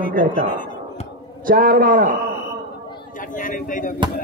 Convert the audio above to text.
करता 4-12।